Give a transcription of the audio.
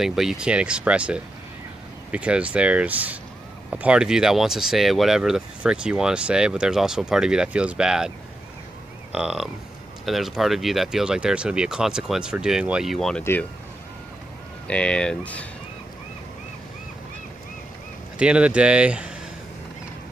But you can't express it because there's a part of you that wants to say whatever the frick you want to say, but there's also a part of you that feels bad. And there's a part of you that feels like there's going to be a consequence for doing what you want to do. And at the end of the day,